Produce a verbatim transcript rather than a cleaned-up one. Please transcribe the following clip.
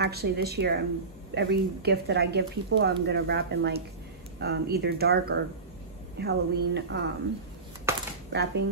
Actually, this year, I'm, every gift that I give people, I'm gonna wrap in like um, either dark or Halloween um, wrapping.